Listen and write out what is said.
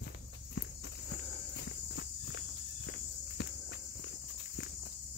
(no speech)